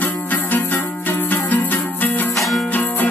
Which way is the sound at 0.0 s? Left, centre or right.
Left.